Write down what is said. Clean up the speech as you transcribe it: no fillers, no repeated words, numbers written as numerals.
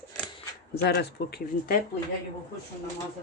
Зараз, поки він теплий, я його хочу намазати.